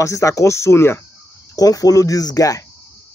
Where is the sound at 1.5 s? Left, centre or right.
Left.